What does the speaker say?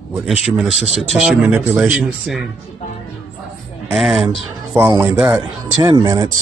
With instrument-assisted tissue manipulation. And following that, 10 minutes.